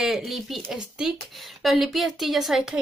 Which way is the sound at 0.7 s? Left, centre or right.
Centre.